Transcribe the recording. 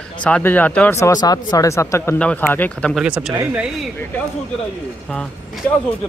7 बजे आते हैं और 7:15 7:30 तक बंदा खा के ख़त्म करके सब चले गए। नहीं, क्या सोच रहा है ये? हाँ। क्या सोच।